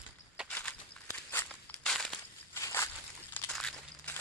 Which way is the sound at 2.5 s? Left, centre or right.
Left.